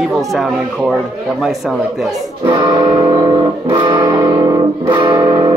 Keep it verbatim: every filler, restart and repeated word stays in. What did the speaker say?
Evil sounding chord that might sound like this.